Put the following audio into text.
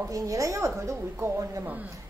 我建議咧，因為佢都會乾噶嘛。